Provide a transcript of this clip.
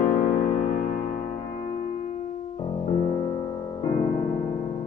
(no speech)